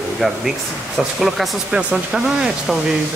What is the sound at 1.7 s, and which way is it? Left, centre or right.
Speech, centre.